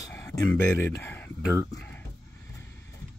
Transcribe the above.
Embedded dirt.